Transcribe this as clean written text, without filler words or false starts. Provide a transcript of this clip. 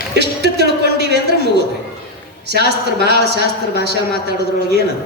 ಎಷ್ಟು ತಿಳ್ಕೊಂಡಿವಿ ಅಂದ್ರೆ ಮುಗಿದ್ರಿ. ಶಾಸ್ತ್ರ ಭಾಳ ಶಾಸ್ತ್ರ ಭಾಷೆ ಮಾತಾಡೋದ್ರೊಳಗೆ ಏನದ?